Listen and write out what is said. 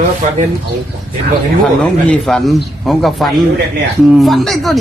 ฝันเห็น เห็นบ่เห็น ฝันหลวงพี่ฝัน ผมก็ฝัน ฝันได้ตัว